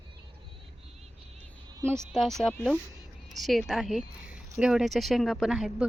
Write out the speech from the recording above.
मस्त असं आपलं शेत आहे. घेवड्याच्या शेंगा पण आहेत.